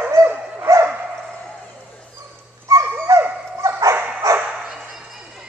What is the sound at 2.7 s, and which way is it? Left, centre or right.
Dog, right.